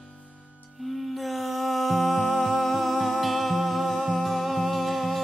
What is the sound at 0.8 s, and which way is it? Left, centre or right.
Music, centre.